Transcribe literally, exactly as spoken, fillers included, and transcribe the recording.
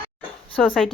Society.